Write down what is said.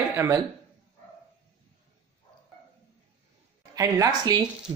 ml. And lastly,